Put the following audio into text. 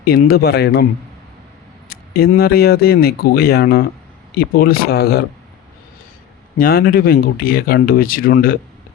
എന്ത് പറയണം എന്നറിയാതെ നിൽക്കുകയാണ് ഇപ്പോൾ സാഗർ. ഞാനൊരു പെൺകുട്ടിയെ കണ്ടുവച്ചിട്ടുണ്ട്.